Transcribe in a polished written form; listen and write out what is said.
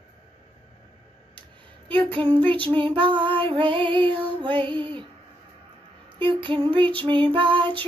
You can reach me by railway. You can reach me by train.